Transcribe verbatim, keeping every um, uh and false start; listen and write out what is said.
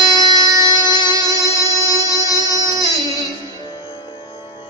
(no speech)